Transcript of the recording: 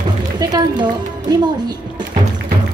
セカンド三森。